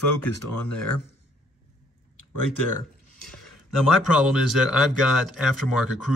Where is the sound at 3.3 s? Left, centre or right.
Centre.